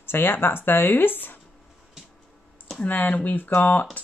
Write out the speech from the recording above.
So yeah, that's those. And then we've got